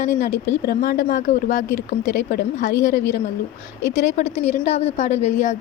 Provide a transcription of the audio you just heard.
நடிப்பில் பிரம்மாண்டமாக உருவாகியிருக்கும் திரைப்படம் ஹரிஹர வீரமல்லு. இத்திரைப்படத்தின் இரண்டாவது பாடல் வெளியாகி.